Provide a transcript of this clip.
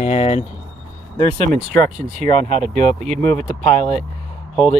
And there's some instructions here on how to do it, but you'd move it to pilot, hold it.